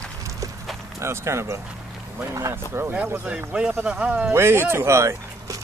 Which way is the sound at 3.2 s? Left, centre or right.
Centre.